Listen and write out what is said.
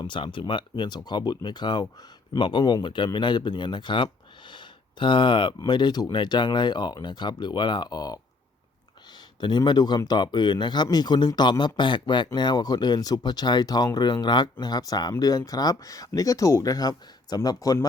33 ถึงว่าเงินสงเคราะห์บุตรไม่เข้า พี่หมอก็งงเหมือนกันไม่น่าจะเป็นอย่างนั้นนะครับ ถ้าไม่ได้ถูกนายจ้างไล่ออกนะครับ หรือว่าลาออก ตอนนี้มาดูคำตอบอื่นนะครับ มีคนหนึงตอบมาแปลกแหวกแนวกว่าคนอื่น สุภชัยทองเรืองรักนะครับ3 เดือนครับ อันนี้ก็ถูกนะครับสำหรับคน